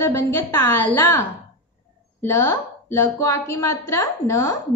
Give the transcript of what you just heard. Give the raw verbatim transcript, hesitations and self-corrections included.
बन गया ताला। ल, ल को आ की मात्रा, न।